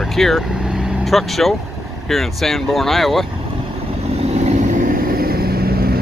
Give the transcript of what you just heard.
Here, truck show here in Sanborn, Iowa.